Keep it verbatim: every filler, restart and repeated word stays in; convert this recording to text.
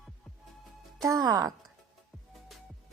Так.